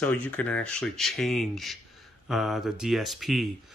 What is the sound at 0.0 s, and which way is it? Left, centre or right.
Speech, centre.